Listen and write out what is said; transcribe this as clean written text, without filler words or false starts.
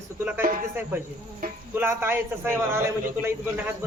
तुला काही दिसाय पाहिजे. तुला आता आईचा साहेबार आलाय म्हणजे तुला इथं हातभर.